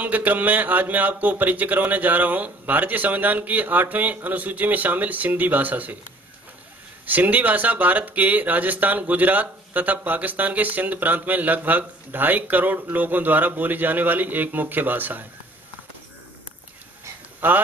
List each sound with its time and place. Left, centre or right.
0.0 s speech: right
7.1 s speech: right
17.4 s speech: right